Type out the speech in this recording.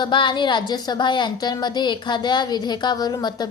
आणि राज्यसभा यांच्यामध्ये एखाद्या विधेयकावरून.